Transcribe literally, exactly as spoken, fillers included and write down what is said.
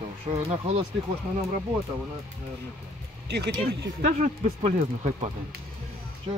Що на холостих в основному робота, вона, наверное, Тихо, тихо, тихо. Та ж бесполезно, хай падає.